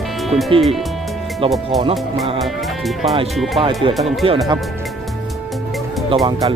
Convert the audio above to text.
คุณพี่รปภเนาะมาถือป้ายชูป้ายเตือนนักท่องเที่ยวนะครับ ระวังการ